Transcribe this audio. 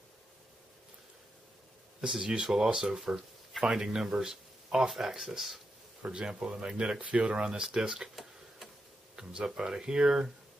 This is useful also for finding numbers off axis. For example, the magnetic field around this disk comes up out of here.